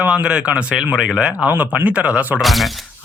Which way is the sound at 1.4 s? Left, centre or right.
Right.